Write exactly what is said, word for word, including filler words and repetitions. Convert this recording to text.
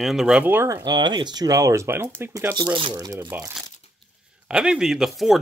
And the Reveler, uh, I think it's two dollars, but I don't think we got the Reveler in the other box. I think the, the four